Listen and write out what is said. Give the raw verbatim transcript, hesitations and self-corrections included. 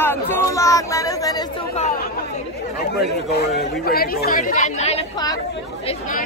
Too long, let us and it's too cold. I'm ready to go in. We ready to go in. Started at nine o'clock. It's nine.